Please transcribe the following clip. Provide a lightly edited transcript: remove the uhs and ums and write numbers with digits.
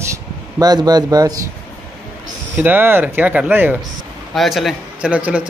बस बस बस, किधर क्या कर रहे हो? आया चलें, चलो चलो।